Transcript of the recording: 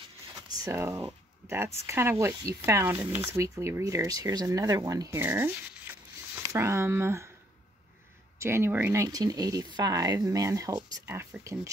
So that's kind of what you found in these weekly readers. Here's another one here from January 1985, Man Helps African